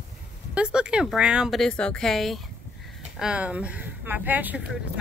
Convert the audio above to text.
It's looking brown, but it's okay. My passion fruit is